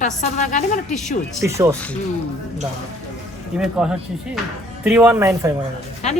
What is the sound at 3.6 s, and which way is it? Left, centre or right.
Speech, centre.